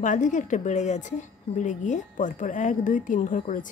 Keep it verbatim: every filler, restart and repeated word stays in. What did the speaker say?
বাঁদিকে একটা বেড়ে গেছে, বেড়ে গিয়ে পরপর এক দুই তিন ঘর করেছি।